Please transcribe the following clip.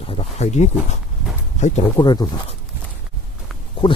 入りにくいな。入ったら怒られるな。これ。